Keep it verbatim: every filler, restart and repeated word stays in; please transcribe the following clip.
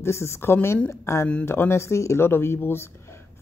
This is coming, and honestly, a lot of Igbos.